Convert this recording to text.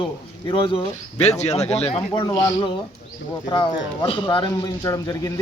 ఈరోజు కాంపౌండ్ వాళ్ళు వర్క్ ప్రారంభించడం జరిగింది.